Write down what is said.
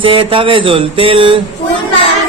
से थवे जुल तिल।